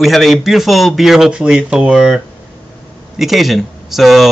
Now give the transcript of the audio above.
We have a beautiful beer, hopefully, for the occasion. So